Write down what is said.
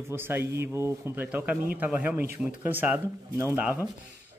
Eu vou sair e vou completar o caminho. Tava realmente muito cansado, não dava.